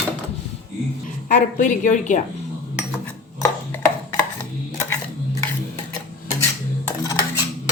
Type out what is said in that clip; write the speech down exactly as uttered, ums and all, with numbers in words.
അരപ്പ് ഇതിലേക്ക് ഒഴിക്കുക.